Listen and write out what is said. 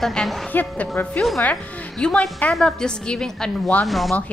And hit the Perfumer, you might end up just giving one normal hit.